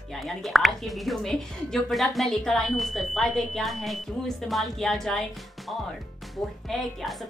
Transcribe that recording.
यानी कि आज के वीडियो में जो प्रोडक्ट मैं लेकर आई हूँ उसके फायदे क्या हैं, क्यों इस्तेमाल किया जाए और वो है क्या।